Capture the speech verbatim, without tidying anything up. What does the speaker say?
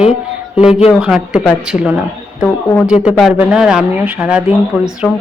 লেগে ও হাঁটতে পারছিল না, তো ও যেতে পারবে না। আর আমিও সারাদিন পরিশ্রম।